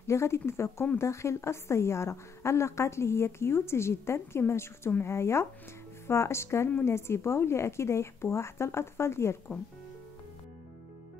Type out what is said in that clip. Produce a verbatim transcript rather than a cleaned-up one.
اللي غادي تنفعكم داخل السيارة. علاقات اللي هي cute جدا كما شفتوا معايا، فاشكال مناسبة واللي أكيد يحبوها حتى الأطفال ديالكم.